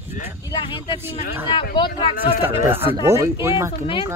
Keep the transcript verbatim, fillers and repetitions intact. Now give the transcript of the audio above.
Y la gente se imagina otra cosa. Está, pues, sí, vos. Hoy, hoy más que nunca.